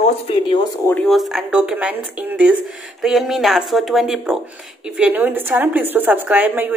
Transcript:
Those videos, audios and documents in this Realme Narzo 20 Pro. If you are new in this channel, please do subscribe my